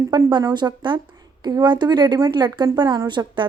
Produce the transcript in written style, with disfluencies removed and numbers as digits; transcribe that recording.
पण बनवू शकतात किंवा तुम्ही रेडीमेड लटकन पण आणू शकतात.